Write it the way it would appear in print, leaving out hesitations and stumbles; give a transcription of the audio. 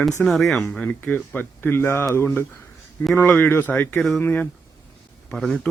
ഫ്രണ്ട്സിനറിയാം എനിക്ക് പറ്റില്ല, അതുകൊണ്ട് ഇങ്ങനെയുള്ള വീഡിയോസ് അയക്കരുതെന്ന് ഞാൻ പറഞ്ഞിട്ട്.